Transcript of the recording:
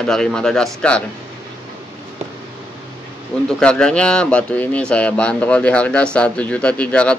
Dari Madagaskar. Untuk harganya, batu ini saya bandrol di harga 1.300.000.